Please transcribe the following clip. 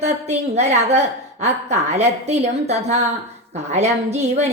തത്തിങ്കലത് അക്കാലത്തിലും തഥാ കാലം ജീവൻ.